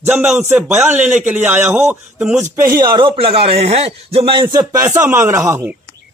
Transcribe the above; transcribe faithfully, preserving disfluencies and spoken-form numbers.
जब मैं उनसे बयान लेने के लिए आया हूं तो मुझ पे ही आरोप लगा रहे हैं जो मैं इनसे पैसा मांग रहा हूं।